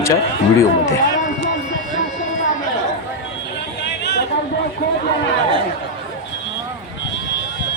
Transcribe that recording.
व्हिडिओमध्ये.